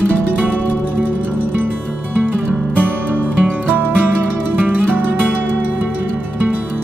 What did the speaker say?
(no speech)